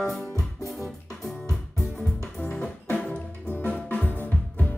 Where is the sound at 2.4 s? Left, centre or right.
Left.